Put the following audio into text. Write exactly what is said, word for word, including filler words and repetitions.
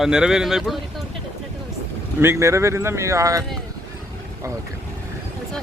నెరవేరిందా ఇప్పుడు? కోరిక ఉంటే డెఫినెట్గా వస్తుంది. మీకు నెరవేరిందా మీ ఆ- ఓకే. సో.